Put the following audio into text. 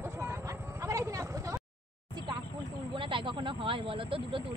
আবার একদিন আসবো। তো কাশফুল তুলবো না তাই কখনো হয় বলো তো? দুটো।